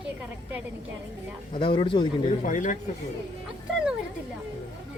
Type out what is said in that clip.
കറക്റ്റായിട്ട് എനിക്കറിയില്ല. അത് അവരോട് ചോദിക്കേണ്ടി വരും. 5 lakhs ഒക്കെ വരും. അത്രയൊന്നും വരത്തില്ല.